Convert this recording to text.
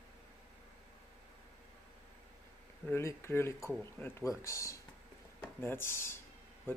Really, really cool. It works. That's what